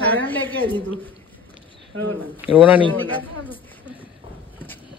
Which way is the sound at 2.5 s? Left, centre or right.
Centre.